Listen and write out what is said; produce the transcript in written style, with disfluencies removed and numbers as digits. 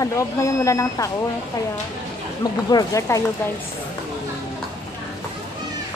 Sa loob ngayon wala nang tao, kaya magbo-burger tayo, guys.